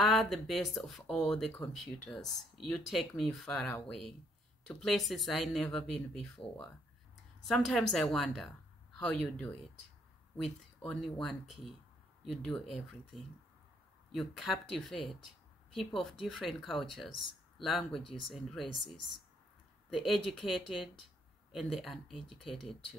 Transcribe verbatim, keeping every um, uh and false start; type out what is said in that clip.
Are the best of all the computers. You take me far away to places I never been before. Sometimes I wonder how you do it. With only one key, you do everything. You captivate people of different cultures, languages, and races, the educated and the uneducated too.